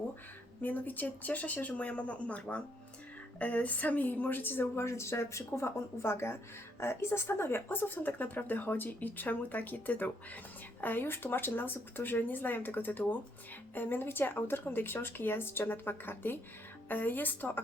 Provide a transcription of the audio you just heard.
Mianowicie cieszę się, że moja mama umarła. Sami możecie zauważyć, że przykuwa on uwagę i zastanawia, o co w tym tak naprawdę chodzi i czemu taki tytuł. Już tłumaczę dla osób, którzy nie znają tego tytułu. Mianowicie autorką tej książki jest Jennette McCurdy. Jest to